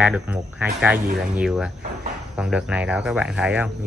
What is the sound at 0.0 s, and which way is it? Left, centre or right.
Speech, centre.